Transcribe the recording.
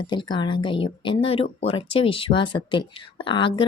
കാണാൻ കഴിയും എന്നൊരു ഉറച്ച വിശ്വാസത്തിൽ ആഗ്രഹം.